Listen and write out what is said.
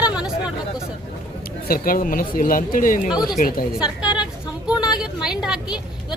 ಮನಸ್ಸು ಮಾಡಬೇಕು ಸರ್. ಸರ್ಕಾರದ ಮನಸ್ಸು ಇಲ್ಲ ಅಂತೇಳಿ ನೀವು ಹೌದು ಸರ್. ಹೇಳ್ತಾ ಇದ್ದೀರಿ. ಸರ್ಕಾರ ಸಂಪೂರ್ಣವಾಗಿ ಮೈಂಡ್ ಹಾಕಿ.